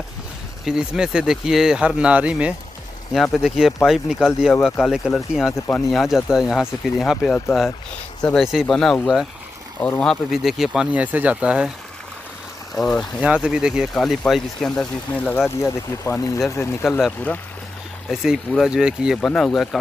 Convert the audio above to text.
फिर इसमें से देखिए हर नारी में यहाँ पे देखिए पाइप निकाल दिया हुआ है काले कलर की, यहाँ से पानी यहाँ जाता है, यहाँ से फिर यहाँ पे आता है, सब ऐसे ही बना हुआ है। और वहाँ पे भी देखिए पानी ऐसे जाता है। और यहाँ से भी देखिए काली पाइप इसके अंदर से इसने लगा दिया, देखिए पानी इधर से निकल रहा है पूरा, ऐसे ही पूरा जो है कि ये बना हुआ है।